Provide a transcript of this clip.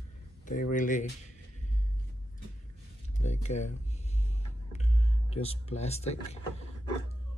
They really like just plastic.